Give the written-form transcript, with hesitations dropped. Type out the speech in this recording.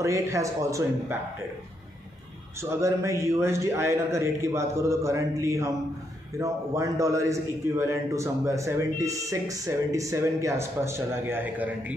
Rate has also impacted. So अगर मैं USD INR का रेट की बात करूँ तो करंटली हम $1 is equivalent to somewhere 76 77 के आसपास चला गया है करंटली।